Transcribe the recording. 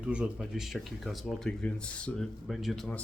Dużo, dwadzieścia kilka złotych, więc będzie to na